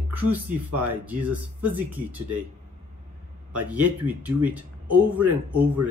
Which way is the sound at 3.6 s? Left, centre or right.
Centre.